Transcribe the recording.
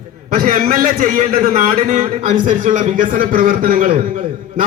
പക്ഷെ MLA ചെയ്യേണ്ടത് നാടിന് അനുസരിച്ചുള്ള വികസന പ്രവർത്തനങ്ങൾ.